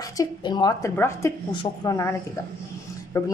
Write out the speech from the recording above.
براحتك، المعطر براحتك، وشكرا على كده. ربنا.